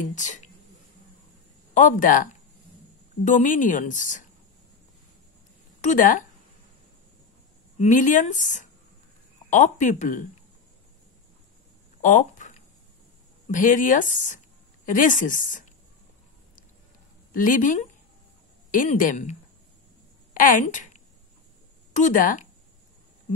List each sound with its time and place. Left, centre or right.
0.0 s speech: left
1.7 s speech: left
3.3 s speech: left
5.8 s speech: left
7.8 s speech: left
12.0 s a sound: left
13.5 s speech: left
17.3 s speech: left
20.3 s a woman's voice: left